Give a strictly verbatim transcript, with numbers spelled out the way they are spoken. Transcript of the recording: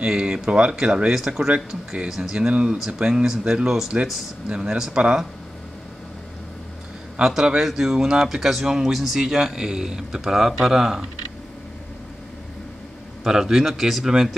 Eh, probar que la red está correcto, que se encienden, se pueden encender los L E Ds de manera separada a través de una aplicación muy sencilla, eh, preparada para, para Arduino, que es simplemente